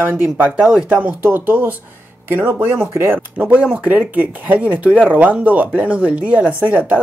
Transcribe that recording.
Impactado, estábamos todos que no lo podíamos creer. No podíamos creer que alguien estuviera robando a plena luz del día a las 6 de la tarde.